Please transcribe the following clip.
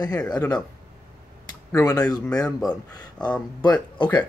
hair. I don't know. Grow a nice man bun. But, okay.